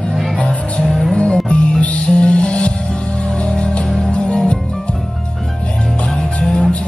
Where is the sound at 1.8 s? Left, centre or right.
Left.